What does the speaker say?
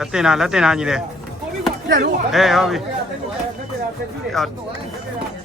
လက်တင်တာလက်တင်တာညီလေး ပြန်လို့ အေးဟုတ်ပြီ။